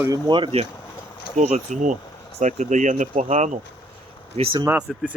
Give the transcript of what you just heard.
Морді. Теж ціну, кстати, дає непогану. 18 тисяч.